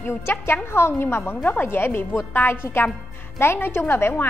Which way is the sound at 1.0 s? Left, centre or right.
Left.